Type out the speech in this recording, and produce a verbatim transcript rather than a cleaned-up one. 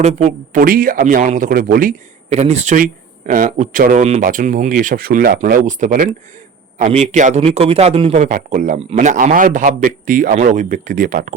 করে পড়ি, আমি আমার মতো করে বলি। এটা নিশ্চয়ই উচ্চারণ, বাচনভঙ্গি এসব শুনলে আপনারাও বুঝতে পারেন। আমি একটি আধুনিক কবিতা আধুনিকভাবে পাঠ করলাম, মানে আমার ভাব ব্যক্তি, আমার অভিব্যক্তি দিয়ে পাঠ।